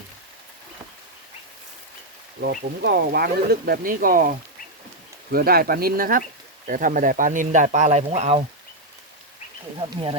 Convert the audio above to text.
หลอบผมก็วางลึกๆแบบนี้ก็ เผื่อได้ปลานิลนะครับ แต่ถ้าไม่ได้ปลานิลได้ปลาอะไรผมก็เอา ครับมีอะไร